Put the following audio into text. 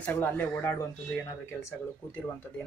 ಕೆಲಸಗಳು ಅಲ್ಲೇ ಓಡಾಡುವಂಥದ್ದು, ಏನಾದರೂ ಕೆಲಸಗಳು ಕೂತಿರುವಂಥದ್ದು.